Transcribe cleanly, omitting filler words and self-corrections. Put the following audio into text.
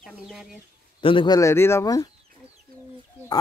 Caminar ya. ¿Dónde fue la herida, pues? Aquí.